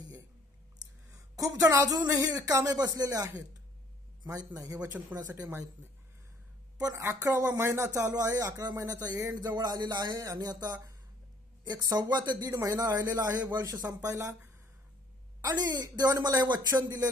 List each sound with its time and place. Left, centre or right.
1.1 s speech: right
4.9 s speech: centre
6.8 s speech: right
8.1 s speech: right
11.7 s speech: right
12.0 s speech: right
12.5 s speech: right
13.2 s speech: right
13.5 s speech: right
15.4 s speech: right